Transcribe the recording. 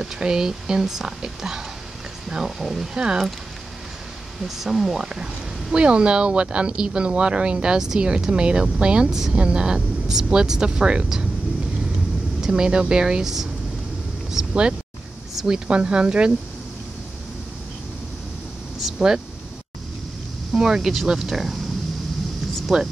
The tray inside, because now all we have is some water. We all know what uneven watering does to your tomato plants, and that splits the fruit. Tomato berries split. Sweet 100 split. Mortgage lifter split.